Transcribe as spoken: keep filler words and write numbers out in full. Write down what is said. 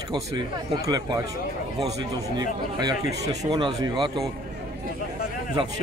Kosy, poklepać wozy do żniw, a jak już się szło na żniwa, to zawsze.